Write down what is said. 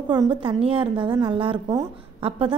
குழம்பு தண்ணியாக இருந்தால் தான் நல்லாயிருக்கும். அப்போ தான்.